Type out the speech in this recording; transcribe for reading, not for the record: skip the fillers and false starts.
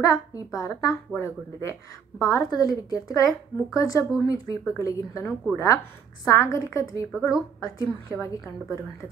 ಈ ಭಾರತ ಒಳಗೊಂಡಿದೆ. ಭಾರತದಲ್ಲಿ ವಿದ್ಯಾರ್ಥಿಗಳೇ, ಮುಖಜ ಭೂಮಿ ದ್ವೀಪಗಳಿಗಿಂತಲೂ ಕೂಡ ಸಾಗರಿಕ ದ್ವೀಪಗಳು ಅತಿ ಮುಖ್ಯವಾಗಿ ಕಂಡುಬರುವಂಥದ್ದು.